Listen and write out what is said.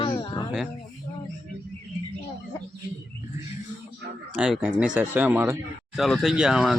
મિત્રો હે આવી કંઈક નિશાળ છે અમારે. ચાલુ થઈ ગયા હમણાં.